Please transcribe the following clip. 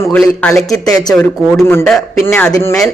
മുകളിൽ അലക്കിത്തേച്ച ഒരു കോടിമുണ്ട്, പിന്നെ അതിന്മേൽ.